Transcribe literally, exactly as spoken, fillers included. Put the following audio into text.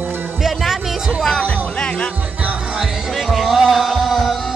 เดือนหน้ามีชัวร์ แต่คนแรกแล้ว ไม่เห็น